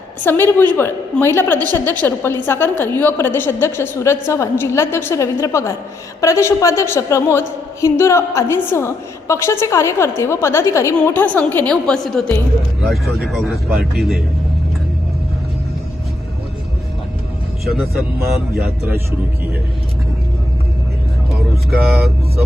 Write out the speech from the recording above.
समीर भुजबळ, महिला प्रदेशाध्यक्ष रुपाली चाकणकर, युवक प्रदेशाध्यक्ष सूरज चव्हाण, जिल्हाध्यक्ष रवींद्र पगार, प्रदेश उपाध्यक्ष प्रमोद हिंदूराव आदींसह पक्षाचे कार्यकर्ते व पदाधिकारी मोठ्या संख्येने उपस्थित होते. राष्ट्रवादी कांग्रेस पार्टी ने जनसन्मान यात्रा शुरू की है और उसका सब।